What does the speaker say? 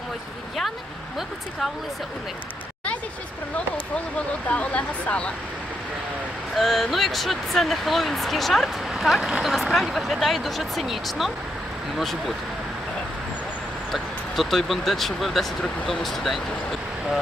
Львів'яни, ми поцікавилися у них. Знаєте щось про нового голову ЛОДА Олега Сала? Ну, якщо це не хеллоуінський жарт, так, то насправді виглядає дуже цинічно. Не може бути. Так, то той бандит, що бив 10 років тому студентів.